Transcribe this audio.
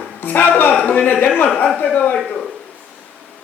ಶಾಬಾಸ್, ನಿನ್ನ ಜನ್ಮ ಸಾರ್ಥಕವಾಯಿತು.